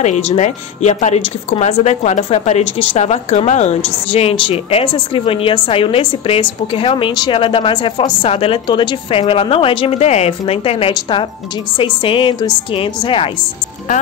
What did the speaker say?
Parede, né? E a parede que ficou mais adequada foi a parede que estava a cama antes. Gente, essa escrivania saiu nesse preço porque realmente ela é da mais reforçada, ela é toda de ferro, ela não é de MDF. Na internet tá de 600, 500 reais.